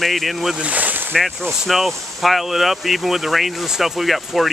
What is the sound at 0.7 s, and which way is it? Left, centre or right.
Speech, right.